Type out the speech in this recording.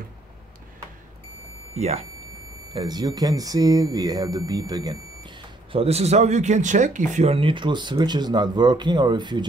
Yeah, as you can see, we have the beep again. So this is how you can check if your neutral switch is not working, or if you